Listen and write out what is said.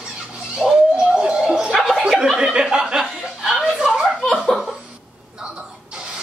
Oh my god! That was horrible!